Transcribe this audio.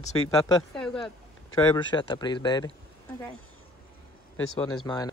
Sweet pepper. So good. Try a bruschetta, please, baby. Okay. This one is mine.